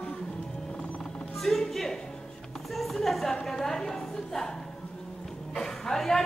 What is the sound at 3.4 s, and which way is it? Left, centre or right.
A woman's voice, centre.